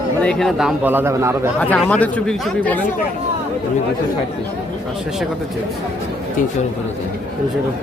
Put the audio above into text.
মানে এখানে দাম বলা যাবে না, আরো। আচ্ছা, আমাদের চুপি চুপি বলেন। আমি 260 পিস। আর শেষে কত চেয়েছি? 300-র উপরে চাই। 300-র উপরে।